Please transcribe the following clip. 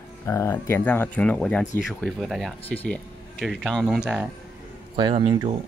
点赞和评论，我将及时回复给大家，谢谢。这是张向东在淮河明州。